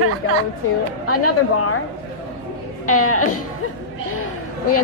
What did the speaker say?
Go to another bar, and we